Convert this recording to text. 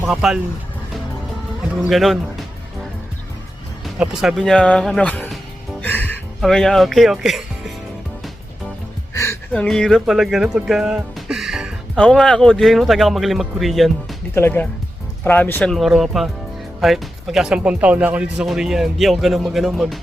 Makapal. Sabi ko ganun. Tapos sabi niya, ano, sabi niya, Okay." Ang hirap pala ganun pagka... Ako nga, di rin talaga ako magaling mag-Korean. Hindi talaga. Promise yan, mga ropa. Kahit pagka 10 taon na ako dito sa Korea, hindi ako ganun mag.